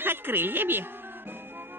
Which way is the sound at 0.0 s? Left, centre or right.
Right.